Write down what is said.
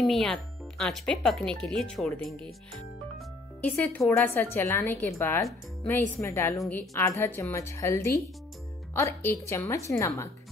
धीमी आंच पे पकने के लिए छोड़ देंगे। इसे थोड़ा सा चलाने के बाद मैं इसमें डालूंगी आधा चम्मच हल्दी और 1 चम्मच नमक।